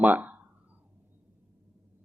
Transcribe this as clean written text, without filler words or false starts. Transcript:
มะ